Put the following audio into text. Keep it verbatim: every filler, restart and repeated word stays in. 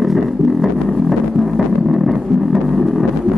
(no speech)